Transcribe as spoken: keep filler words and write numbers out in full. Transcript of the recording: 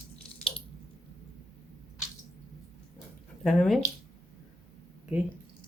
다음에 이렇게.